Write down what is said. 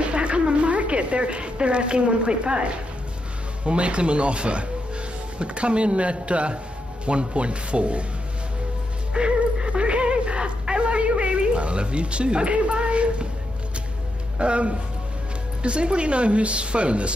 Back on the market. They're asking 1.5. We'll make them an offer, but come in at 1.4. Okay. I love you, baby. I love you too. Okay, bye. Does anybody know whose phone this